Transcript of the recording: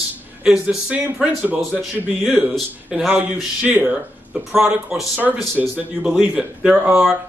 Is the same principles that should be used in how you share the product or services that you believe in. There are